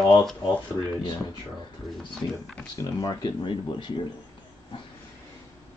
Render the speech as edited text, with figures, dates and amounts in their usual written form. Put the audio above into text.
All three. I just made sure all three is good. I'm just going to mark it right about here.